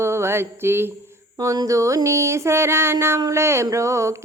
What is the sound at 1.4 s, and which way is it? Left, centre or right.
Speech, right.